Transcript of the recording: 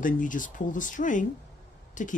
Then you just pull the string to keep.